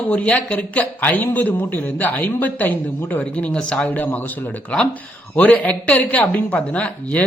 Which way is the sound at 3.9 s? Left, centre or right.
Left.